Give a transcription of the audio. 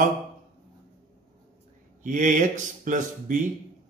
Ax plus b.